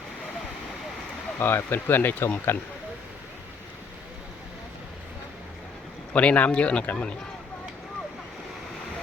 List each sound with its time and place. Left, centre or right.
1.4 s speech: left
6.1 s speech: left